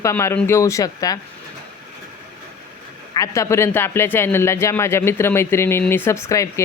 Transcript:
मारून घेऊ शकता. आत्तापर्यंत आपल्या चॅनलला ज्या माझ्या मित्रमैत्रिणींनी सबस्क्राईब केलं.